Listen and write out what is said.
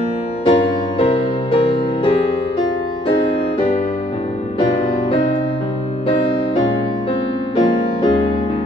(no speech)